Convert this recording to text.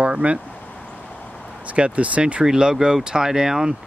Apartment. It's got the Century logo tie down.